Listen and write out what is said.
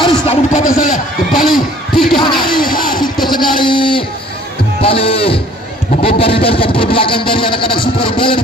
Namun dipotong saya kembali Victor Sengari, Victor Sengari kembali membombardir dari belakang dari anak-anak super bola.